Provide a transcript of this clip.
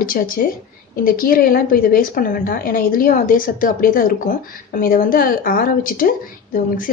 அடிச்சாச்சு. இந்த கீரையெல்லாம் இப்போ இதை வேஸ்ட் பண்ண வேண்டாம், ஏன்னா இதுலேயும் அதே சத்து அப்படியே தான் இருக்கும். நம்ம இதை வந்து ஆற வச்சுட்டு இதை மிக்சியில்.